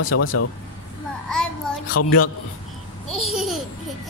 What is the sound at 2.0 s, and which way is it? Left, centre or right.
Speech, left.